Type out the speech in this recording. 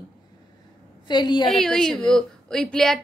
Failure. এই ওই player.